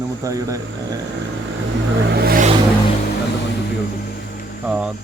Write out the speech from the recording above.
മുത്തായിയുടെ രണ്ട് പെൺകുട്ടികൾക്കും.